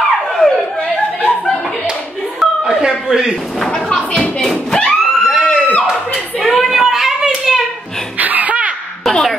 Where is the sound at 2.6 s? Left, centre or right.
Centre.